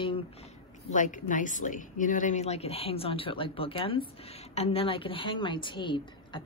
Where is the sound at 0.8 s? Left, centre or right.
Left.